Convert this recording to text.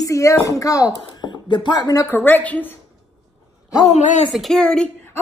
DCS, you can call Department of Corrections, Homeland Security.